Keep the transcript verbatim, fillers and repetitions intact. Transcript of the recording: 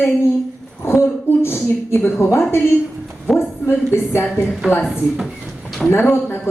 Сцені хор учнів і вихователів восьмих-десятих класів. Народна.